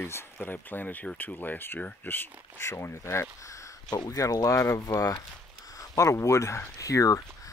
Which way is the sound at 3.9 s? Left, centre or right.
Left.